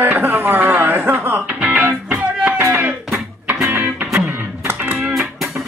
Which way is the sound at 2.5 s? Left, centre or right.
Right.